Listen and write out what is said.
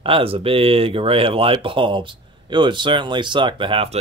That is a big array of light bulbs. It would certainly suck to have to